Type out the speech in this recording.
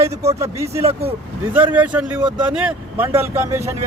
5 కోట్ల బీసీలకు రిజర్వేషన్లు ఇవ్వద్దని మండల్ కమిషన్.